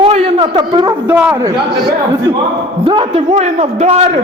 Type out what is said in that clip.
Воїна та вдарив. Я тебе обзивав? Да, ти воїна вдарив.